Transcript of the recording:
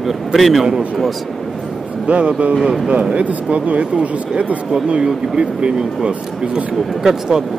Премиум класс. Да. Это складной, это складной велогибрид премиум класс, безусловно. Как складной?